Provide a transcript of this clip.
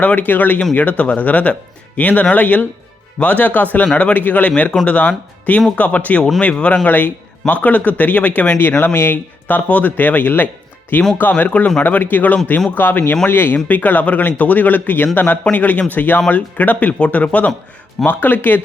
நடவடிக்கைகளையும் எடுத்து வருகிறது. இந்த நிலையில் பாஜக சில நடவடிக்கைகளை மேற்கொண்டுதான் திமுக பற்றிய உண்மை விவரங்களை மக்களுக்கு தெரிய வைக்க வேண்டிய நிலைமையை தற்போது தேவையில்லை. திமுக மேற்கொள்ளும் நடவடிக்கைகளும் திமுகவின் எம்எல்ஏ எம்பிக்கள் அவர்களின் தொகுதிகளுக்கு எந்த நற்பணிகளையும் செய்யாமல் கிடப்பில் போட்டிருப்பதும் மக்களுக்கே.